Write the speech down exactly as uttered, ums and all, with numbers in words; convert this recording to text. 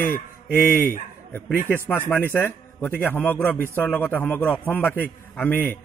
এই pre Christmas মানিছে। গতিকে সমগ্ৰ বিশ্বৰ লগতে সমগ্ৰ অসমবাসীক আমি।